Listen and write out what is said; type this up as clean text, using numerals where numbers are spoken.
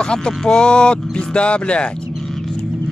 Хам туппут, пизда, блядь.